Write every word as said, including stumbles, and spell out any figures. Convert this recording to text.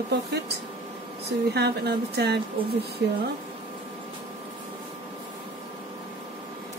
Pocket. So you have another tag over here.